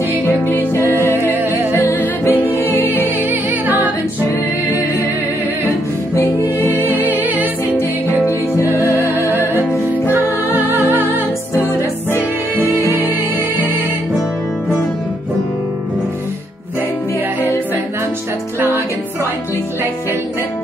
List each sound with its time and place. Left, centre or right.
0.7 s music: right
2.2 s music: left
3.3 s music: right
6.6 s music: right
8.5 s music: right
12.5 s music: right